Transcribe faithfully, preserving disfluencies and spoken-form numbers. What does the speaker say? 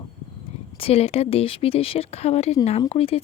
ছেলেটা দেশ বিদেশের খাবারের নাম করিতে।